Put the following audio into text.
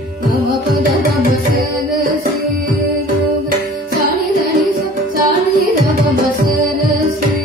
ಮಮ ಪದ ಪಮ ಸರಸಿ. ಸಾನಿ ಧನಿ ಸಾನಿ ಧ ಪಮ ಸರಸಿ.